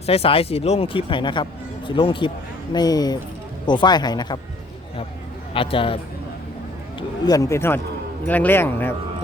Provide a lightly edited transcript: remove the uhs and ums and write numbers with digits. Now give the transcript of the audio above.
สายๆสีลงคลิปให้นะครับสีลงคลิปในโปรไฟล์ให้นะครับ ครับ อาจจะ เลื่อนเป็นทอดแรงๆนะครับ